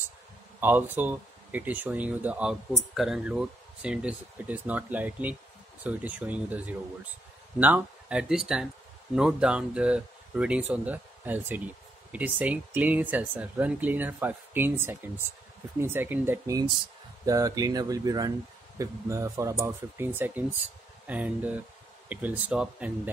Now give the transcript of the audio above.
Also, it is showing you the output current load. Since it is not lightning, so it is showing you the 0 volts. Now at this time, note down the readings on the LCD. It is saying cleaning sensor, run cleaner 15 seconds. 15 seconds, that means the cleaner will be run for about 15 seconds and it will stop and then.